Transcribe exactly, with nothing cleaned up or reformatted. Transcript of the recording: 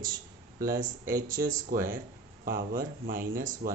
Plus h square power minus one.